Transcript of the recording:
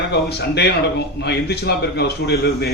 எனக்கு அவங்க சண்டையே நடக்கும். நான் எந்திரிச்சுலாம் போயிருக்கேன் அவர் ஸ்டூடியோல இருந்து.